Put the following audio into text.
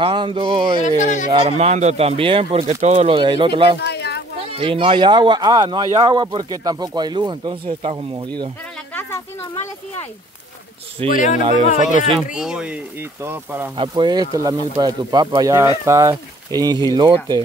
Armando también, porque todo lo del otro lado. Y no hay agua. Ah, no hay agua porque tampoco hay luz, entonces está como jodido. Pero en la casa así normales sí hay. Sí, en la de nosotros sí. Y todo para... Ah, pues esta es la milpa de tu papá, ya está en jilote.